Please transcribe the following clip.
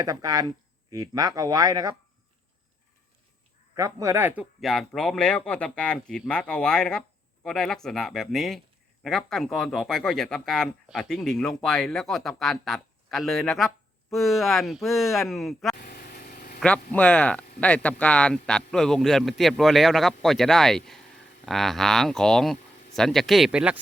ทำการขีด mark เอาไว้นะครับ ครับเมื่อได้ทุกอย่างพร้อมแล้วก็ทำการขีด mark เอาไว้นะครับ ก็ได้ลักษณะแบบนี้นะครับขั้นตอนต่อไปก็จะทำการทิ้งดิ่งลงไป แล้วก็ทำการตัดกันเลยนะครับ เพื่อนเพื่อนครับ ครับเมื่อได้ทำการตัดด้วยวงเดือนเป็นเรียบร้อยแล้วนะครับ ก็จะได้ หางของสันจะเข้เป็นลัก